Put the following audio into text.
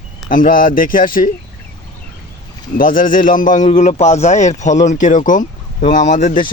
আমরা দেখে আসি বাজারে যে লম্বা আঙুরগুলো পাওয়া যায় এর ফলন কীরকম এবং আমাদের দেশে।